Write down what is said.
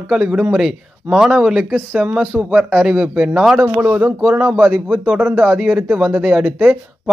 நாட்கள் விடுமுறை. மாணவர்களுக்கு செம்ம சூப்பர் அறிவிப்பு. நாடு முழுவதும் கொரோனா பாதிப்பு தொடர்ந்து அதிகரித்து வந்ததை அடுத்து.